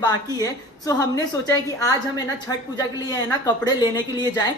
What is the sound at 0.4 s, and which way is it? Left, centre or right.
Speech, centre.